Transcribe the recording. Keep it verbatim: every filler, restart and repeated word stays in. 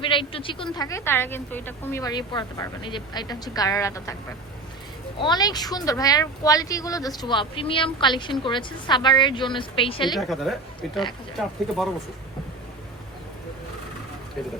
একটু চিকন থাকে, তারা কিন্তু এটা কমিয়ে বাড়িয়ে পরাতে পারবেন। এই যে এটা হচ্ছে গারারাটা থাকবে, অনেক সুন্দর। ভাইয়ার কোয়ালিটি গুলো just wow, premium collection করেছে সাভারের জন্য স্পেশালি। এটা এক হাজার, হ্যাঁ? এটা এক হাজার। চার থেকে বারো বছর। এটা দেখেন।